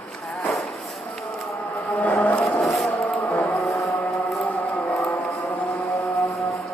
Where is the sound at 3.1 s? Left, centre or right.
Left.